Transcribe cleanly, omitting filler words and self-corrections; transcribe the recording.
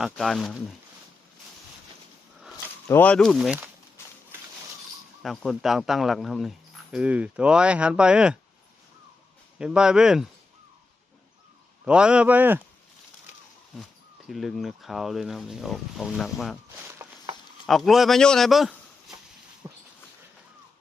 อาการครับนี่ ตัวดูดไหม ต่างคนต่างตั้งหลักนะครับนี่เออตัวหันไปเออ เห็นไปเบน ตัวเออไปเออ ที่ลึงเนี่ยขาวเลยนะครับนี่ออกหนักมาก เอากล้วยมาโยนหน่อยเบิ้ง